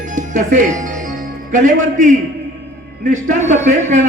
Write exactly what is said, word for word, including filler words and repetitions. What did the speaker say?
तसेच कलेवरती निष्ठांत प्रेम करणारे.